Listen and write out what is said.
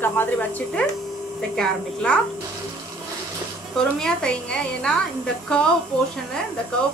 மாதிரி வச்சுட்டு தைக்க ஆரம்பிக்கலாம். பொறுமையாக தைங்க, ஏன்னா இந்த கர்வ் போர்ஷனு, இந்த கர்வ்.